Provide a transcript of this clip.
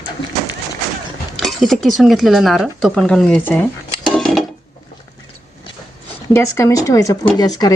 इथे किसून घेतलेला नारळ तो पण घालून घ्यायचा आहे. गॅस कमीच ठेवायचा, फुल गॅस करायचा.